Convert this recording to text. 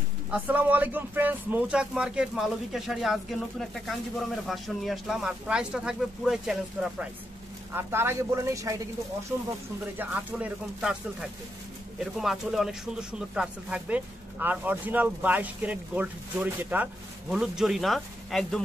আসসালামু আলাইকুম ফ্রেন্ডস, মৌচাক মার্কেট মালবিকা শাড়ি আজকে নতুন একটা কাঞ্জিবরমের ভার্সন নিয়ে আসলাম। আর প্রাইসটা থাকবে পুরাই চ্যালেঞ্জ করা প্রাইস। আর তার আগে বলে নেই, শাড়িটা কিন্তু অসম্ভব সুন্দর। এই যে আঁচলে এরকম টার্সেল থাকবে, এরকম আঁচলে অনেক সুন্দর সুন্দর টার্সেল থাকবে। আর original 22 carat gold জরি, যেটা হলুদ জরি না, একদম।